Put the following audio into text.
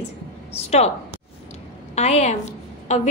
Stop. I am.